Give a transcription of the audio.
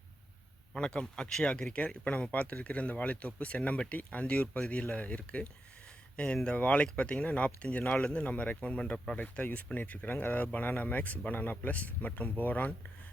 வணக்கம், அக்ஷயா அக்ரிகேர். இப்போ நம்ம பார்த்துருக்கிற இந்த வாழைத்தோப்பு சென்னம்பட்டி அந்தியூர் பகுதியில் இருக்குது. இந்த வாழைக்கு பார்த்திங்கன்னா 45 நாள்லேருந்து நம்ம ரெக்கமெண்ட் பண்ணுற ப்ராடக்ட் தான் யூஸ் பண்ணிகிட்ருக்குறாங்க. அதாவது banana maths, banana plus மற்றும் போரான்.